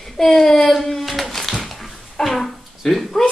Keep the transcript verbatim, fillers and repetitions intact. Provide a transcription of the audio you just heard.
Ehm, ah. Sì?